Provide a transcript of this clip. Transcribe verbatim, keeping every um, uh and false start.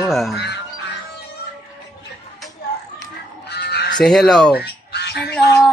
Ah. Say hello. Hello.